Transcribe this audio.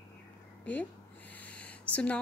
Okay, so now.